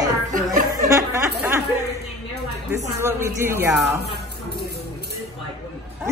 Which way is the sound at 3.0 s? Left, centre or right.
Centre.